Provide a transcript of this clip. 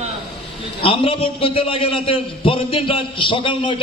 আমরা ভোট করতে লাগে রাতের পরের দিন রাত সকাল 9টা।